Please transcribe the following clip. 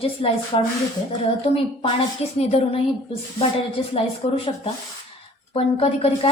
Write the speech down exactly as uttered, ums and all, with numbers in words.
Slice काढून घेते. तर तुम्ही पाण्यात किसणी धरूनही बटाट्याचे स्लाइस करू शकता, पण कधी कधी काय.